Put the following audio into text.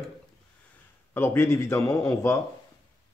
Alors bien évidemment, on va